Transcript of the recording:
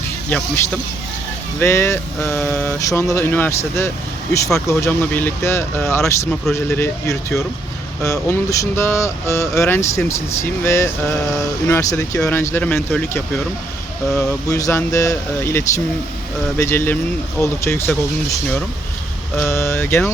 Yapmıştım. Ve şu anda da üniversitede 3 farklı hocamla birlikte araştırma projeleri yürütüyorum. Onun dışında öğrenci temsilcisiyim ve üniversitedeki öğrencilere mentörlük yapıyorum. Bu yüzden de iletişim becerilerimin oldukça yüksek olduğunu düşünüyorum. Genel